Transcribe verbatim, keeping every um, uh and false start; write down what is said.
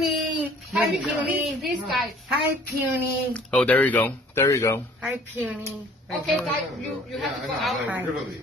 Hi, Puny. Please, guys. Hi, Puny. Oh, there you go. There you go. Hi, Puny. Okay, guys, you you have to go out. Hi.